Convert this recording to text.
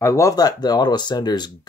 I love that the Ottawa Senators